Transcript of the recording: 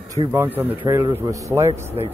Two bunks on the trailers with slicks. They